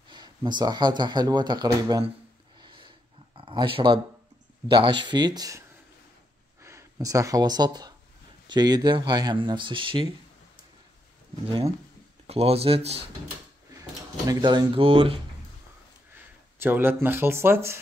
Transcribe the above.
مساحاتها حلوة، تقريبا 10 11 feet، مساحة وسط جيدة. وهاي هم نفس الشي. زين، closet. نقدر نقول جولتنا خلصت.